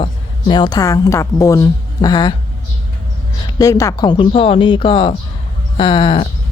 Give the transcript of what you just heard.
แนวทางดับบนนะคะ เลขดับของคุณพ่อนี่ก็